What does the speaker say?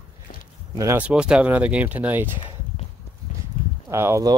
And then I was supposed to have another game tonight. Although